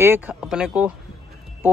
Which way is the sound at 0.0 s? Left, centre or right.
Centre.